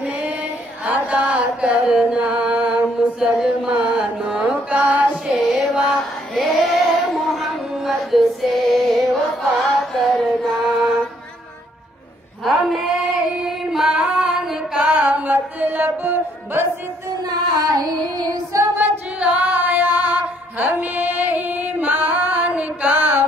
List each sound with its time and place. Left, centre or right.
0.0 s chant: centre
5.2 s music: centre
5.9 s female singing: centre
12.6 s female singing: centre
14.9 s music: right
17.2 s child singing: right
18.8 s female singing: right